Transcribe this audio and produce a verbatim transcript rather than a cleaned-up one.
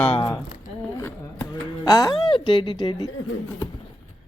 ആ, teddy teddy.